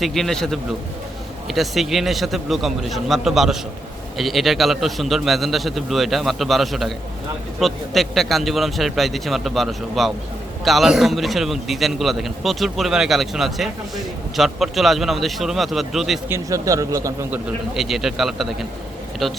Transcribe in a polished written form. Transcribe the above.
C গ্রিনের সাথে blue, এটা সি গ্রিনের সাথে ব্লু কম্বিনেশন, মাত্র 1200। এই যে এটার কালারটাও সুন্দর, ম্যাজেন্ডার সাথে ব্লু, এটা মাত্র 1200 টাকায়। প্রত্যেকটা কাঞ্জিভরম শাড়ির প্রাইস দিচ্ছে মাত্র 1200। Wow, colour combination এবং ডিজাইনগুলো দেখেন, প্রচুর পরিমাণে কালেকশন আছে। ঝটপট চলে আসবেন আমাদের শোরুমে অথবা দ্রুত স্ক্রিনশট দিয়ে অর্ডারগুলো কনফার্ম করে ফেলবেন। এই যে এটার কালারটা দেখেন, এটা হচ্ছে।